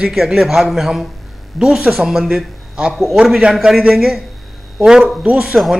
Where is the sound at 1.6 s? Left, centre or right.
Centre.